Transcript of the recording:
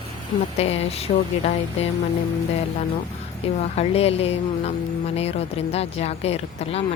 ಮತ್ತು ಶೋ ಗಿಡ ಇದೆ ಮನೆ ಮುಂದೆ ಎಲ್ಲನೂ. ಇವಾಗ ಹಳ್ಳಿಯಲ್ಲಿ ನಮ್ಮ ಮನೆ ಇರೋದ್ರಿಂದ ಜಾಗ ಇರುತ್ತಲ್ಲ.